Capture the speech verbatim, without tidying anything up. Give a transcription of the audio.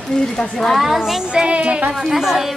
Ih, dikasih lagi. Asik. Makasih, Mbak.